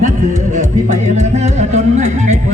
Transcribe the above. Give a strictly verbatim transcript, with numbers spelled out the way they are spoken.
นั่นคือพี่ไปเลยเธอจนไม่ไกล